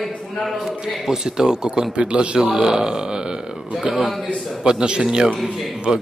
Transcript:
После того, как он предложил подношение в